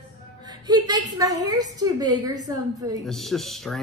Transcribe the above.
He thinks my hair's too big or something. It's just strange.